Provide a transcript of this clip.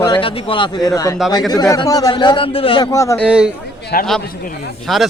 এরকম দামে কিন্তু এই 6.5।